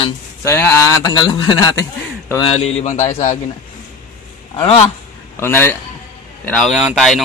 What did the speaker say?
So ayun nga, tanggal na pala natin. So nalilibang tayo sa gina. Ano ah? So, tinawag naman tayo.